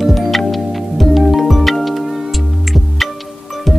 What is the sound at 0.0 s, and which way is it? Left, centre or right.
Music, centre.